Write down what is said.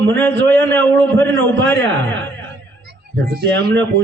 મને જોઈ અને અવળું ફરીને ઉભા રહ્યા. એમને.